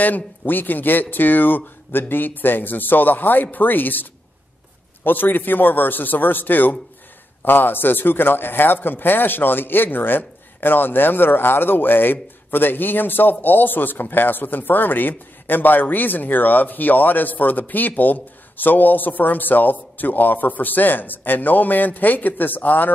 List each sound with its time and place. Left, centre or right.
0.0 s speech: left